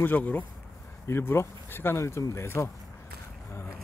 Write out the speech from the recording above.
의무적으로 일부러 시간을 좀 내서.